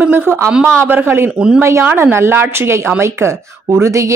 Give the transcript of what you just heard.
மாண்புமிகு அம்மா அவர்களின் உண்மையான நல்லாட்சியை அமைக்க உறுதியே.